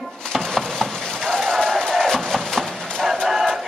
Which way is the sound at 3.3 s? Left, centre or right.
Centre.